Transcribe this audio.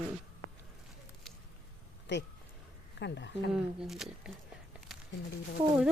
കണ്ട. ഓ, ഇത്.